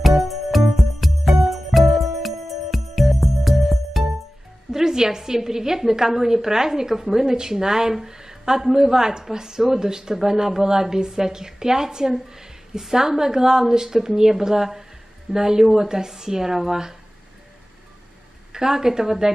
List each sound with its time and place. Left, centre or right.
0.1 s music: centre
4.7 s a woman's voice: centre
18.5 s a woman's voice: centre